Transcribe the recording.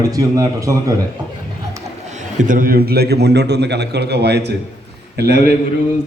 പഠിച്ചു വന്ന ട്രഷറൊക്കെ വരെ ഇത്തരം യൂണിറ്റിലേക്ക് മുന്നോട്ട് വന്ന് കണക്കുകളൊക്കെ വായിച്ച് എല്ലാവരെയും ഒരു